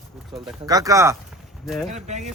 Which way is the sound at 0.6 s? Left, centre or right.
Centre.